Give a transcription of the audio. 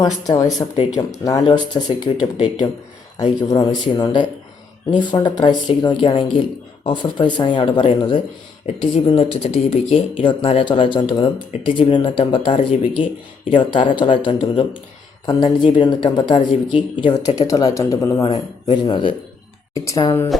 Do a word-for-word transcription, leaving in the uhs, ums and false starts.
വർഷത്തെ O S അപ്ഡേറ്റും നാല് വർഷത്തെ സെക്യൂരിറ്റി അപ്ഡേറ്റും ഐക്യു പ്രോമിസ് ചെയ്യുന്നുണ്ട്. ഇനി ഫോണിന്റെ പ്രൈസിലേക്ക് നോക്കുകയാണെങ്കിൽ ഓഫർ പ്രൈസാണ് ഞാൻ അവിടെ പറയുന്നത്. എട്ട് ജി ബി നൂറ്റെട്ട് ജി ബിക്ക് ഇരുപത്തിനാല് തൊള്ളായിരത്തി തൊണ്ണൂറ്റൊമ്പതും എട്ട് ജി ബി നൂറ്റമ്പത്താറ് ജി ബിക്ക് ഇരുപത്താറ് തൊള്ളായിരത്തി തൊണ്ണൂറ്റൊമ്പതും പന്ത്രണ്ട് ജി ബി നൂറ്റമ്പത്താറ് ജി ബിക്ക് ഇരുപത്തെട്ട് തൊള്ളായിരത്തി തൊണ്ണൂറ്റൊമ്പതുമാണ് വരുന്നത്. ഇത്രയാണ്.